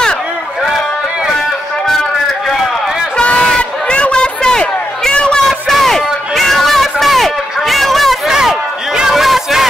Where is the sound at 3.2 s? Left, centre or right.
Centre.